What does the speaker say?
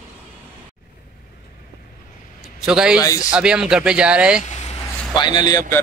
So guys अभी हम घर पे जा रहे हैं। फाइनली अब घर।